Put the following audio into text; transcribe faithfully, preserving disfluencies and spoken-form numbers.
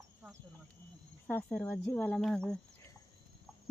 सासरवास जीवाला माग.